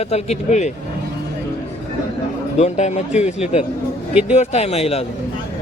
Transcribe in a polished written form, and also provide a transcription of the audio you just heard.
आता किती पिळे? दोन टायमात 24 लिटर. किती दिवस टाइम आहे हिला अजून?